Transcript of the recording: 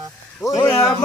Oya.